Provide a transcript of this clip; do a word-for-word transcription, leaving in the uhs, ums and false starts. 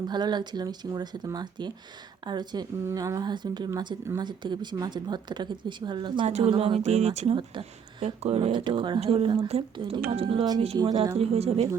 ভালো লাগছিল মিষ্টি কুমড়ার সাথে মাছ দিয়ে। আর হচ্ছে আমার হাজব্যান্ডের মাছের মাছের থেকে বেশি মাছের ভর্তাটা খেতে বেশি ভালো লাগছে। মাছগুলো আমি দিয়ে দিচ্ছিলাম ভর্তা এক করে, তো ঝোলের মধ্যে। তো মাছগুলো আর মিষ্টি কুমড়া তাড়াতাড়ি হয়ে যাবে।